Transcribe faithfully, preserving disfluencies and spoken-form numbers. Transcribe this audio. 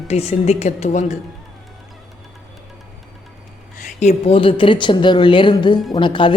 பற்றி சிந்திக்க துவங்கு. இப்போது திருச்செந்தூரிலிருந்து உனக்கு.